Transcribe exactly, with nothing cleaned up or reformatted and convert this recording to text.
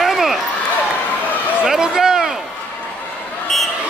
Emma, settle down.